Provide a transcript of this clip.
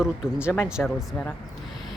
Ту, він же менше розміра.